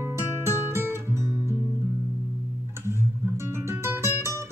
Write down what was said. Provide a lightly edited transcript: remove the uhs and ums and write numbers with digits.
(no speech)